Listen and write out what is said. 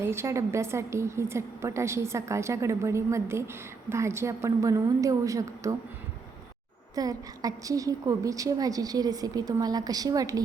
शाळेच्या डब्यासाठी ही झटपट अशी सकाळच्या गडबडीमध्ये भाजी आपण बनवून देऊ शकतो. तर आजची ही कोबीची भाजीची रेसिपी तुम्हाला कशी वाटली?